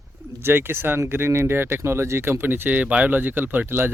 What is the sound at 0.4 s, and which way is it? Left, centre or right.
Speech, right.